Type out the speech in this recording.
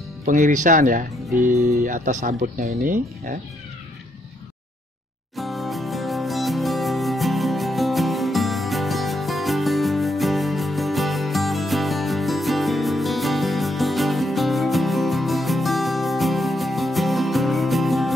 Pengirisan ya di atas sabutnya ini ya.